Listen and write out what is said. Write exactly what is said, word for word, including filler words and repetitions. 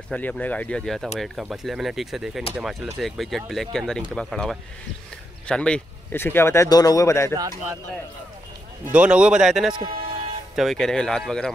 Personally अपने एक idea दिया था वेट का। बचले मैंने ठीक से देखे नहीं थे माशाल्लाह से। एक भाई जेट ब्लैक के अंदर इनके पास खड़ा हुआ है। शान भाई इसके क्या बताए, दो नौवे बताए थे, दो नौवे बताए थे ना इसके। जब ये कहने के लात वगैरह।